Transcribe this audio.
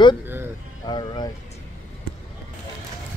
Good? Yeah. All right.